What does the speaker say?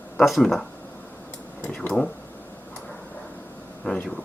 땄습니다. 이런 식으로. 이런 식으로.